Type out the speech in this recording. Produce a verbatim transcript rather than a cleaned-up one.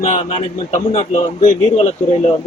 Management தமிழ்நாட்டில் வந்து நீர்வளத்துறையில் வந்து.